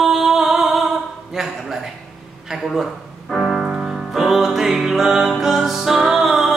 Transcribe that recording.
Nha, lặp lại này, hai câu luôn. Vô tình là cơn gió.